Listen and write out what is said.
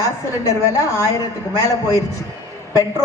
Gas cylinder விலை 1000க்கு மேல போயிருச்சு. பெட்ரோல்.